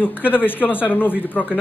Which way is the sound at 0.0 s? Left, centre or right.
Left.